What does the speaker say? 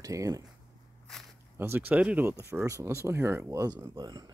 Entertaining. I was excited about the first one. This one here I wasn't, but